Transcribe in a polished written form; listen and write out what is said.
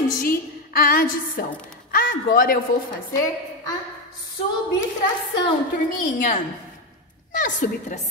Aprendi a adição. Agora eu vou fazer a subtração, turminha. Na subtração,